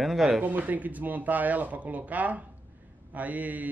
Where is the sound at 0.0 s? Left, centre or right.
Centre.